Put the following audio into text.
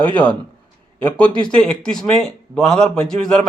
आयोजन 29 ते 31 मे 2025 दरम्यान.